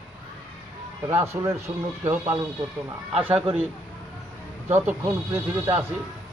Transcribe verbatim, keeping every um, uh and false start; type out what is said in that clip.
রাসুলের সুন্নত কেহ পালন করতো না। আশা করি যতক্ষণ পৃথিবীতে আছি।